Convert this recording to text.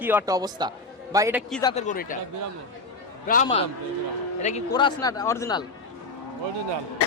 কি একটা অবস্থা ভাই! এটা কি জাতের গরু? এটা ব্রাহ্মা। এটা কি কোরাস না অরিজিনাল? অরিজিনাল।